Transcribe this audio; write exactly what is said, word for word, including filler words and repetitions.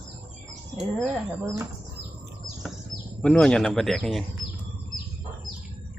เออเดี๋ยวเบิ่ง มันนัวอย่างน้ำปลาแดกนี่ยัง